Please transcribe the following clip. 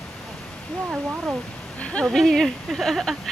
Yeah, water over here.